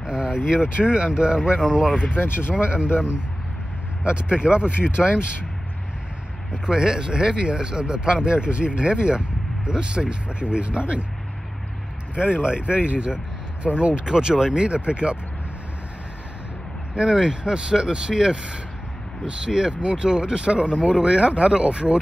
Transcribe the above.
A year or two, and went on a lot of adventures on it, and I had to pick it up a few times. It's quite heavy, and the Pan America's even heavier. But this thing fucking weighs nothing. Very light, very easy for an old codger like me to pick up. Anyway, that's it, the CF Moto. I just had it on the motorway. I haven't had it off-road.